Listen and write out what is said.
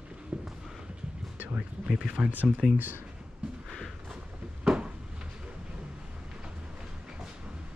To like maybe find some things.